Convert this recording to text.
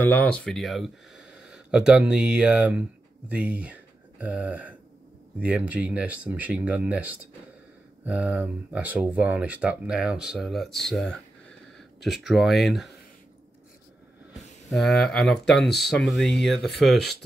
The last video, I've done the MG nest, the machine gun nest. That's all varnished up now, so that's just drying. And I've done some of the first